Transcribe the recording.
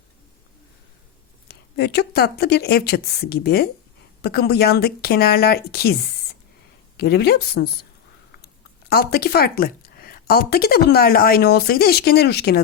Böyle çok tatlı bir ev çatısı gibi. Bakın bu yandaki kenarlar ikiz. Görebiliyor musunuz? Alttaki farklı. Alttaki de bunlarla aynı olsaydı eşkenar üçgen.